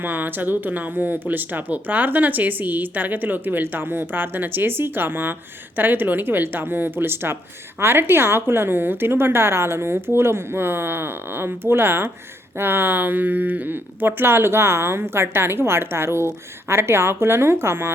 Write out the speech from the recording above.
చదువుతున్నాము. Full stop. ప్రార్థన చేసి తరగతిలోకి వెళ్తాము. ప్రార్థన చేసి కామా తరగతిలోనికి వెళ్తాము. Full stop. అరటి ఆకులను తినుబండారాలను పూల పొట్లాలుగా కట్టడానికి వాడతారు. అరటి ఆకులను కామా.